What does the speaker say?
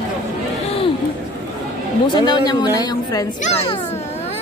Ubusin daw niya muna yung french fries.